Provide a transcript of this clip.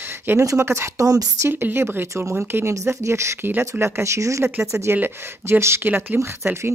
يعني نتوما كتحطوهم ب style اللي بغيتو. المهم كاينين بزاف ديال الشكيلات ولا كاشي جوج ولا ثلاثة ديال الشكيلات اللي مختلفين.